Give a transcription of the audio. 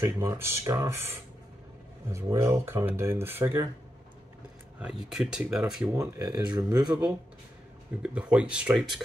Trademark scarf as well coming down the figure. You could take that if you want. It is removable. We've got the white stripes.